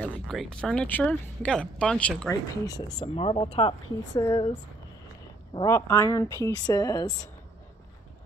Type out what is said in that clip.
Really great furniture. We got a bunch of great pieces, some marble top pieces, wrought iron pieces.